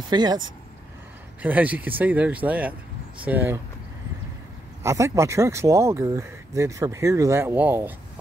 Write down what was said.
Fence. And as you can see, there's that. So I think my truck's longer than from here to that wall.